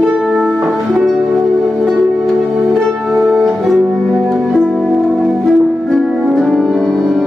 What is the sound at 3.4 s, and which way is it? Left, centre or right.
Music, centre.